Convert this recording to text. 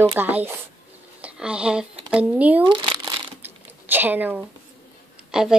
Guys, I have a new channel. I have a